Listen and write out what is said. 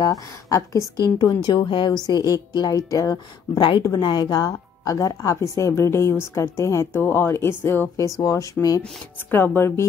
आपके skin tone जो है उसे एक लाइट ब्राइट बनाएगा अगर आप इसे एवरीडे यूज़ करते हैं तो। और इस फेस वॉश में स्क्रबर भी।